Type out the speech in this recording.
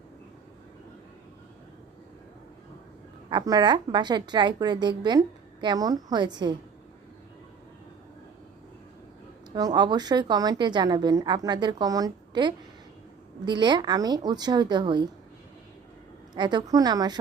আপনারা বাসায় ট্রাই করে দেখবেন কেমন হয়েছে এবং অবশ্যই কমেন্টে জানাবেন। আপনাদের কমেন্টে দিলে আমি উৎসাহিত হই। এতক্ষণ আমার।